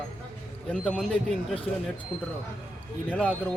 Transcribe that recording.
ఎంతమంది అయితే ఇంట్రెస్ట్గా నేర్చుకుంటారో ఈ నెల ఆఖరు.